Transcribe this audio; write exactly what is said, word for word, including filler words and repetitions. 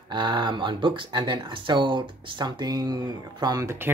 um, on books, and then I sold something from the